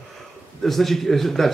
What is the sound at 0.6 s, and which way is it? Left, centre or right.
Speech, centre.